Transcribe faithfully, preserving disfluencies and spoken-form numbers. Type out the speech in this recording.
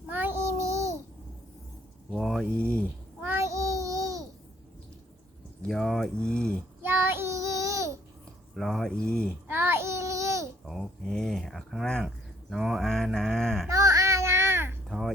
มออีมี วออี วออียี ยออี ยออียี รออี รออีลี โอเคอ่ะข้างล่าง นออานา นออานา ทอ